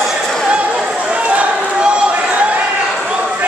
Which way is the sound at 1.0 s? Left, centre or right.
Right.